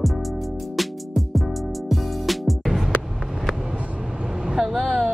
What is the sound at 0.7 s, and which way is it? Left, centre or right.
Music, centre.